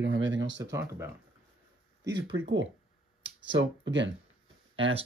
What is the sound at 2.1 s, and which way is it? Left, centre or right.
Speech, right.